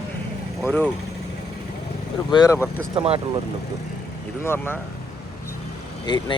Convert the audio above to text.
ഒരു വേറെ വ്യത്യസ്തമായിട്ടുള്ളൊരു ലുക്ക്. ഇതെന്ന് പറഞ്ഞാൽ 8.